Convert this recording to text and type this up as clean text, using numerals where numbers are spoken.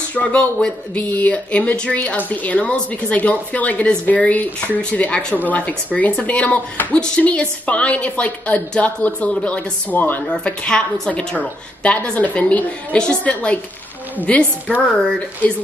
Struggle with the imagery of the animals because I don't feel like it is very true to the actual real life experience of an animal, which to me is fine if like a duck looks a little bit like a swan or if a cat looks like a turtle. That doesn't offend me. It's just that like this bird is